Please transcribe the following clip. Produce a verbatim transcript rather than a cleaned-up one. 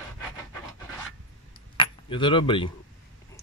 Je to dobrý.